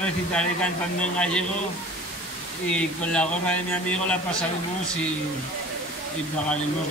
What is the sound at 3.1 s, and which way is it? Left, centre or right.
A man's voice, centre.